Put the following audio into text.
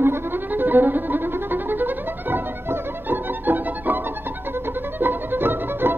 (no speech)